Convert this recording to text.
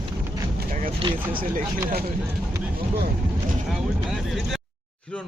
টাকা দিয়েছে সে লিখে। হিরণ।